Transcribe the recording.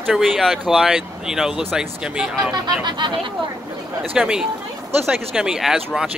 After we collide, you know, looks like it's gonna be, you know, looks like it's gonna be as raunchy.